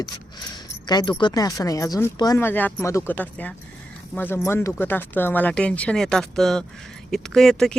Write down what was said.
काय दुखत नाही असं नाही, अजून पण माझ्या आत्मा दुखत असत्या, माझं मन दुखत असतं, मला टेन्शन येत असतं, इतकं येतं की.